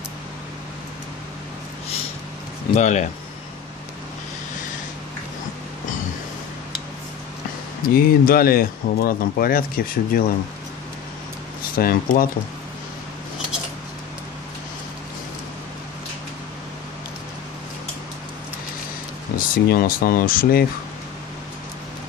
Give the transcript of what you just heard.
Далее. И далее в обратном порядке все делаем. Ставим плату. Застегнем основной шлейф.